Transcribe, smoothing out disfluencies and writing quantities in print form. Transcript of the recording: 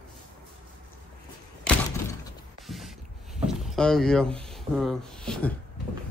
아, 여기요.